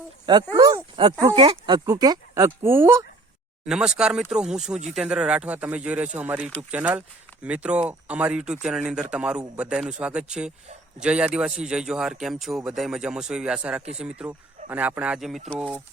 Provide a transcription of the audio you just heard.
અક્કુ અક્કુ કે અક્કુ કે અક્કુ. નમસ્કાર મિત્રો, હું છું જીતેન્દ્ર રાઠવા. તમે જોઈ રહ્યા છો અમારી યુટ્યુબ ચેનલ. મિત્રો, અમારી યુટ્યુબ ચેનલની અંદર તમારું બધાનું સ્વાગત છે. જય આદિવાસી, જય જોહાર. કેમ છો બધાય? મજામાં છો એવી આશા રાખીએ છીએ મિત્રો. અને આપણે આજે મિત્રો